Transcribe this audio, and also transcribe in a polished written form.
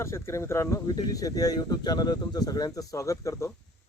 शेतकरी मित्रांनो, VTG शेती या यूट्यूब चॅनलवर तुमचं सगळ्यांचं स्वागत करतो.